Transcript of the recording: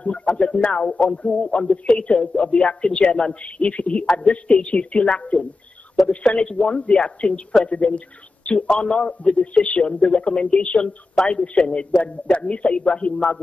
As of now on the status of the acting chairman, if he, at this stage he's still acting. But the Senate wants the acting president to honor the decision, the recommendation by the Senate that Mr. Ibrahim Magu